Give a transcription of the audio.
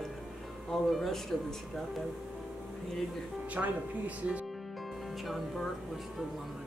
All the rest of the stuff I painted China pieces. John Burke was the one.